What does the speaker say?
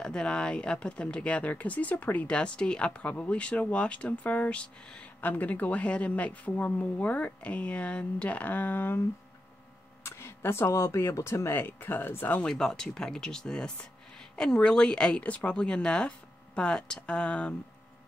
Then I put them together because these are pretty dusty. I probably should have washed them first. I'm going to go ahead and make 4 more, and that's all I'll be able to make because I only bought 2 packages of this. And really 8 is probably enough, but